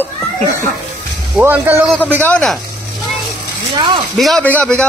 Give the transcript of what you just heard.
वो अंकल लोगों को भिगाओ ना, भिगाओ भिगाओ भिगाओ।